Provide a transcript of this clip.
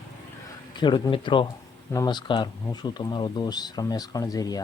ખેડૂત મિત્રો, નમસ્કાર. હું છું તમારો દોસ્ત રમેશ કણઝરિયા.